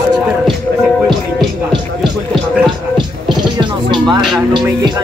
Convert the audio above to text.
Ese juego de Jenga, yo suelto más barras. Los tuyos no son barras, no me llegan.